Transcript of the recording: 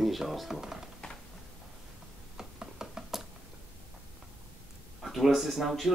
Není železno. A tuhle jsi naučil.